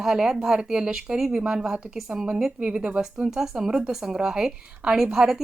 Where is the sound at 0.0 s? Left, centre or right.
Centre.